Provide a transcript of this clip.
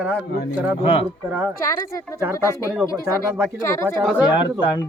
करा, ग्रुप करा, दोन ग्रुप करा. चारच आहेत ना? 4 तास कोणी झोपा, 4 तास बाकीचे झोपा, 4 तास बाकीचे झोपा.